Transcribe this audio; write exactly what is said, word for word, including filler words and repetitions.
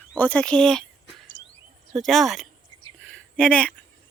โอเค สุดยอด เนี่ยแหละ